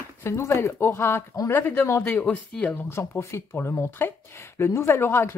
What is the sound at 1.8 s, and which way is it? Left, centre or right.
Speech, left.